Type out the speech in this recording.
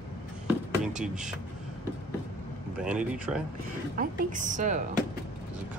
Vintage vanity tray? I think so. Does it